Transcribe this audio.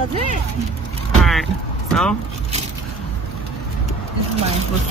All right, so. This is mine.